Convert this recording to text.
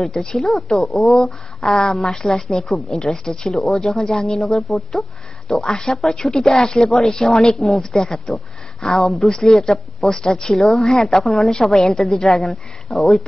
জড়িত ছিল। তো ও মার্শাল আর্টস নিয়ে খুব ইন্টারেস্টেড ছিল। ও যখন জাহাঙ্গীরনগর পড়তো, তো আসার পর ছুটিতে আসলে পরে সে অনেক মুভস দেখাতো। ব্রুসলি একটা পোস্টার ছিল, হ্যাঁ, তখন মানে সবাই enter the dragon ওই।